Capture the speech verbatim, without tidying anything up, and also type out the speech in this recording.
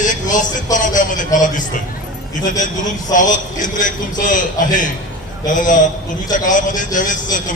एक व्यवस्थितपणा त्यामध्ये मला दिसतोय. इथं ते दुरून सावध केंद्र एक तुमचं आहे. त्याला पूर्वीच्या काळामध्ये ज्यावेळेस.